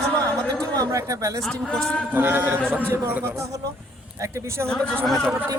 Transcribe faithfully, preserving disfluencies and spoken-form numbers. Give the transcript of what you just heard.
হলো আমাদের টিম, আমরা একটা ব্যালেন্স টিম করছি। সবচেয়ে বড় কথা হলো, একটা বিষয় হলো যে সময় কোনো টিম।